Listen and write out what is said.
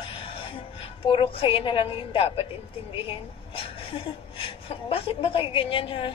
Puro kayo na lang yung dapat intindihin. Bakit ba kayo ganyan, ha?